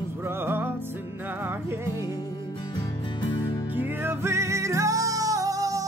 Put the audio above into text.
With our hearts in our hands. Give it all.